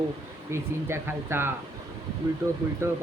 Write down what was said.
बेसिनच्या खालचा उलटं पुलटं.